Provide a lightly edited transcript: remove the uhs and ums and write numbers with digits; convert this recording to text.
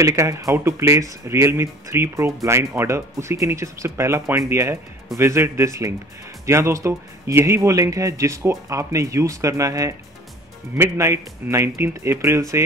लिखा है how to place Realme 3 Pro blind order। उसी के नीचे सबसे पहला पॉइंट दिया है visit this link. जी हाँ दोस्तों, यही वो लिंक है जिसको आपने यूज़ करना है मिडनाइट 19 अप्रैल से।